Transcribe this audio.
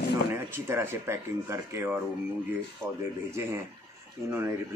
इन्होंने अच्छी तरह से पैकिंग करके और वो मुझे पौधे भेजे हैं। इन्होंने।